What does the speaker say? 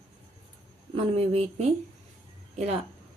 మనం వీటిని ఇలా.